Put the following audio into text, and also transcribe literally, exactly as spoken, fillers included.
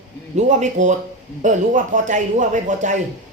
รู้ว่าไม่โกรธเออ รู้ว่าพอใจ รู้ว่าไม่พอใจ